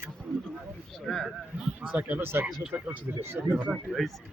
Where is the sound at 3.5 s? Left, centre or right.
Centre.